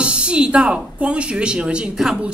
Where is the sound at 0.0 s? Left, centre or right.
Centre.